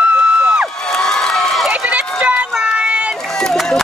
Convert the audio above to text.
Keeping it strong, Ryan!